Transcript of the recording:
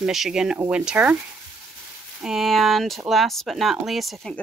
Michigan winter. And last but not least, I think